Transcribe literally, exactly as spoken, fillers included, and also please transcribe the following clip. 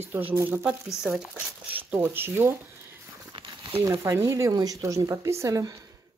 Здесь тоже можно подписывать, что, чье, имя, фамилию. Мы еще тоже не подписывали.